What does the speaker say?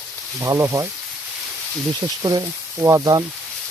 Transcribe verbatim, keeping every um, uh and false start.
ভালো হয়। বিশেষ করে ওয়া ধান।